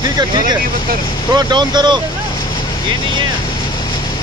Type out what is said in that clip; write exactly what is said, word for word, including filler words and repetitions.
ठीक है ठीक है, थोड़ा डाउन करो। ये नहीं है।